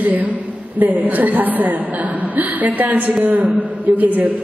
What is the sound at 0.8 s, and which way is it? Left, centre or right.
A woman's voice, right.